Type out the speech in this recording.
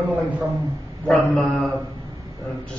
Tunneling from From, just